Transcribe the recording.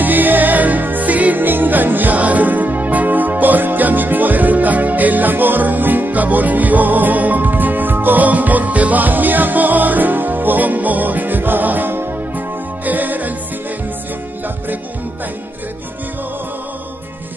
Bien, sin engañar, porque a mi puerta el amor nunca volvió. ¿Cómo te va, mi amor? ¿Cómo te va? Era el silencio la pregunta entre tú y yo.